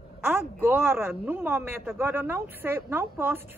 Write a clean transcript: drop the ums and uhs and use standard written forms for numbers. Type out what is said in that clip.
Agora, no momento agora, eu não sei, não posso te